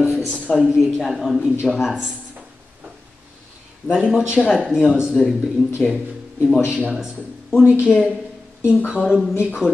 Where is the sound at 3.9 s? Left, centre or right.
Centre.